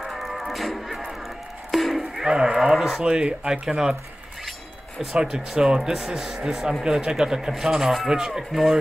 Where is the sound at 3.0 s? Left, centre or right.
Centre.